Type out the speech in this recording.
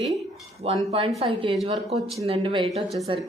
1.5 kg వరకు వచ్చిందండి wait వచ్చేసరికి.